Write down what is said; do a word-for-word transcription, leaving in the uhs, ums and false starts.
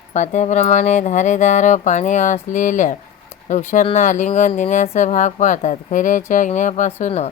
पात्याप्रमाणे धारेदार पाने असलेल्या वृक्षांना आलिंगन देण्यास भाग पाडतात. खैऱ्याच्या गिन्यापासून.